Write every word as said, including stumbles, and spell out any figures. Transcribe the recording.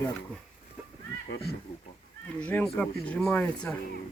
Перша група. Пружинка піджимається.